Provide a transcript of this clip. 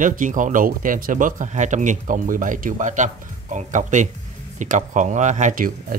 Nếu chuyển khoản đủ thì em sẽ bớt 200.000, còn 17 triệu 300. Còn cọc tiền thì cọc khoảng 2 triệu.